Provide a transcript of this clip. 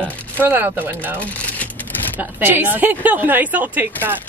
Throw that out the window. Got Thanos. Jason, no, nice, I'll take that.